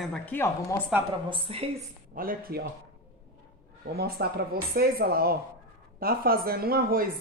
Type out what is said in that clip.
Aqui, ó, vou mostrar pra vocês. Olha aqui, ó. Vou mostrar pra vocês, olha lá, ó. Tá fazendo um arroz.